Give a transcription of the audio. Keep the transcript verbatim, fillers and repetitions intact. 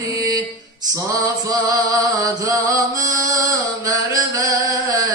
Safa'da mı Merve?